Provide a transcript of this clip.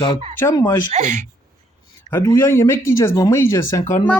Kalkacak mı aşkım? Hadi uyan, yemek yiyeceğiz, mama yiyeceğiz. Sen karnın